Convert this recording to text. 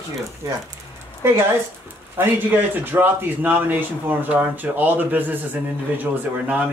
You. Yeah. Hey guys, I need you guys to drop these nomination forms on to all the businesses and individuals that were nominated.